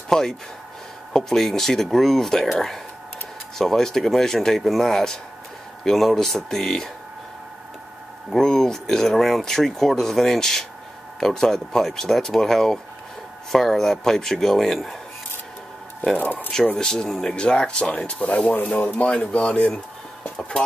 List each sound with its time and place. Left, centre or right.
0.1 s a sound: centre
1.1 s speech: centre
8.3 s speech: centre
16.2 s speech: left
16.5 s speech: centre